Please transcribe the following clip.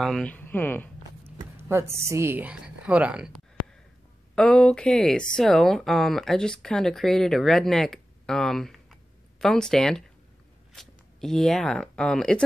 Let's see. Hold on. Okay, so, I just kind of created a redneck, phone stand. Yeah, it's